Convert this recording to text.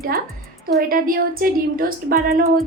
তো এটা দিয়ে হচ্ছে ডিম টোস্ট বানানো।